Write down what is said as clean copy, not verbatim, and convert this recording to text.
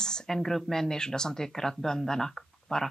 En grupp människor som tycker att bönderna bara